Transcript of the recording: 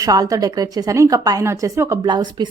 షాల్తో decorate చేశాను. ఇంకా పైన వచ్చేసి ఒక బ్లౌజ్ పీస్.